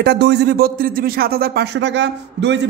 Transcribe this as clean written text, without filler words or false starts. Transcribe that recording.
এটা 2 GB 32 GB 7500 টাকা, 2 GB.